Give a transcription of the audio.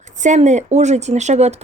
Chcemy użyć naszego.